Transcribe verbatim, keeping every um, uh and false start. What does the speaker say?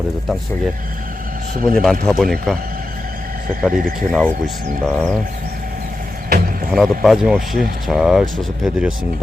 그래도 땅속에 수분이 많다 보니까 색깔이 이렇게 나오고 있습니다. 하나도 빠짐없이 잘 수습해 드렸습니다.